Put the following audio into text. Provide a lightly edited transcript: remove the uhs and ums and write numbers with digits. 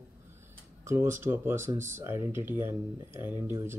close to a person's identity and individual.